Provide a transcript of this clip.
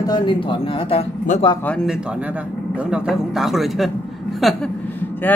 Tới Ninh Thuận hả ta? Mới qua khỏi Ninh Thuận hả ta? Tưởng đâu tới Vũng Tàu rồi chứ. Xe.